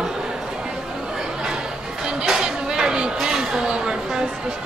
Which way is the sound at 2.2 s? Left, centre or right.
Centre.